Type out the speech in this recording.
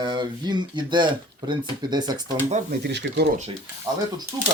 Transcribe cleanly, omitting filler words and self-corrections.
Він іде, в принципі, десь як стандартний, трішки коротший. Але тут штука.